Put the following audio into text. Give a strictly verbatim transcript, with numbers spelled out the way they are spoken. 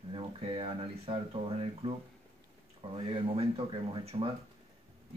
Tendremos que analizar todos en el club cuando llegue el momento que hemos hecho mal.